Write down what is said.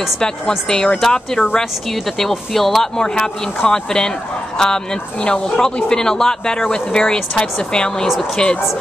Expect once they are adopted or rescued that they will feel a lot more happy and confident, and will probably fit in a lot better with various types of families with kids.